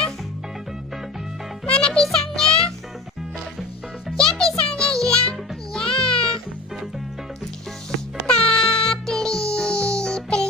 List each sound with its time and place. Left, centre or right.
1.7 s music: left
4.4 s music: centre
8.3 s music: centre